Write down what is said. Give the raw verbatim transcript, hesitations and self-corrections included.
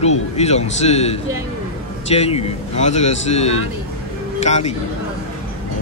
鹿，一种是煎鱼，煎鱼，然后这个是咖喱。咖喱。